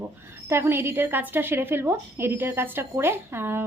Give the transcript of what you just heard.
তো এখন এডিটের কাজটা সেরে ফেলবো। এডিটের কাজটা করে।